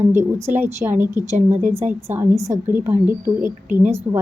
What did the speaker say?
भांडी उचलायची आणि किचनमध्ये जायचं आणि सगळी भांडी तू एकटीनेच धुवायची.